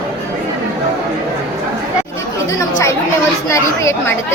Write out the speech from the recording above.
ಇದು ನಮ್ಮ childhood ಮೆಮೊರೀಸ್ನ recreate ಮಾಡುತ್ತೆ.